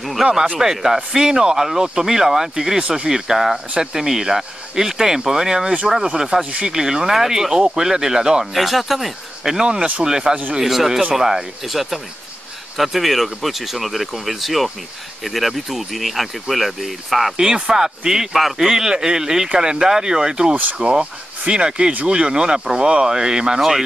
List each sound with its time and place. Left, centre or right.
0.0 s speech: centre
8.5 s speech: centre
9.5 s speech: centre
17.4 s speech: centre